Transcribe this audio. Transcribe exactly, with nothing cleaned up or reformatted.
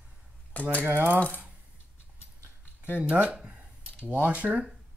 Pull that guy off. Okay, nut, washer.